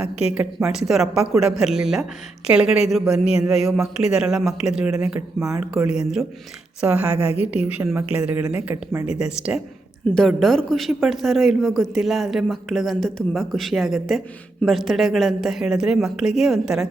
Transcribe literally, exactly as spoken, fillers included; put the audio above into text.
Cake cut ಮಾಡಿಸಿದ್ದು. ಅವ್ರ ಅಪ್ಪ ಕೂಡ ಬರಲಿಲ್ಲ, ಕೆಳಗಡೆ ಇದ್ದರು. ಬನ್ನಿ ಅಂದರು. ಅಯ್ಯೋ ಮಕ್ಕಳಿದಾರಲ್ಲ, ಮಕ್ಳ ಎದುರುಗಡೆನೇ ಕಟ್ ಮಾಡ್ಕೊಳ್ಳಿ ಅಂದರು. ಸೊ ಹಾಗಾಗಿ ಟ್ಯೂಷನ್ ಮಕ್ಳ ಎದುರುಗಡೆನೇ ಕಟ್ ಮಾಡಿದ್ದಷ್ಟೇ. ದೊಡ್ಡವ್ರು ಖುಷಿ ಪಡ್ತಾರೋ ಇಲ್ವೋ ಗೊತ್ತಿಲ್ಲ, ಆದರೆ ಮಕ್ಳಿಗಂತೂ ತುಂಬ ಖುಷಿ ಆಗುತ್ತೆ. ಬರ್ತಡೇಗಳಂತ ಹೇಳಿದ್ರೆ ಮಕ್ಕಳಿಗೆ ಒಂಥರ.